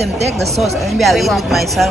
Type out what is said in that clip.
Them take the sauce and maybe I'll eat with my son.